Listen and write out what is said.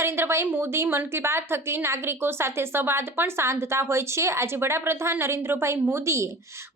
નરેન્દ્રભાઈ મોદી મન કી બાત થકી નાગરિકો સાથે સંવાદ પણ સાધતા હોય છે. આજે વડાપ્રધાન નરેન્દ્રભાઈ મોદીએ